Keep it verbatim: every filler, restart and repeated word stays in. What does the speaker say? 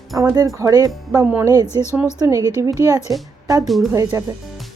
আমাদের ঘরে বা মনে যে সমস্ত নেগেটিভিটি আছে তা দূর হয়ে যাবে।